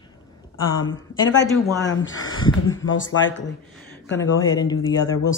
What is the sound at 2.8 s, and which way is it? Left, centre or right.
Speech, left.